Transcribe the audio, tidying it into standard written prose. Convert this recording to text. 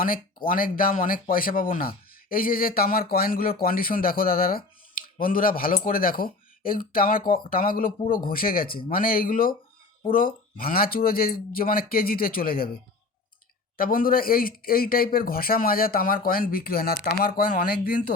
অনেক অনেক দাম, অনেক পয়সা পাবো না। এই যে যে তামার কয়েনগুলোর কন্ডিশন দেখো দাদারা, বন্ধুরা ভালো করে দেখো, এই তামাগুলো পুরো ঘষে গেছে, মানে এইগুলো পুরো ভাঙাচুরো যে যে মানে কেজিতে চলে যাবে। তা বন্ধুরা এই টাইপের ঘষা মাজা তামার কয়েন বিক্রি হয় না। তামার কয়েন অনেক দিন তো।